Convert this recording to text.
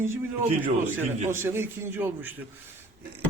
Mi ne olmuştu İkinci oldu, o sene? ikinci. O sene ikinci olmuştu.